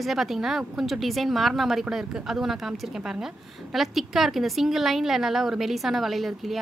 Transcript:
இதில் பார்த்தீங்கன்னா கொஞ்சம் டிசைன் மாறின மாதிரி கூட இருக்குது. அதுவும் நான் காமிச்சிருக்கேன் பாருங்கள். நல்லா திக்காக இருக்குது. இந்த சிங்கிள் லைனில் நல்லா ஒரு மெலிசான வளையல் இருக்கு இல்லையா?